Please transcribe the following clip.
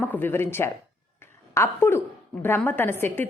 వివరించారు. అప్పుడు బ్రహ్మ తన శక్తి.